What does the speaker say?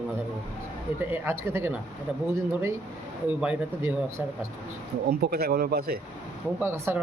এটা আজকে থেকে না, এটা বহুদিন ধরেই ওই বাড়িটাতে দেহ ব্যবসার কাজ চলছে। ওম প্রকাশ আগরওয়ালের পাশে। ওম প্রকাশ।